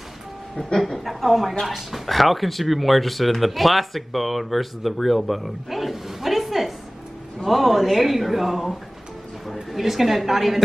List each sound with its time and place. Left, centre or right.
0.9 s a woman's voice: centre